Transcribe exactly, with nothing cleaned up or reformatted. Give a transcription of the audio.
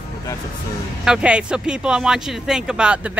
But that's absurd. Okay, so people, I want you to think about the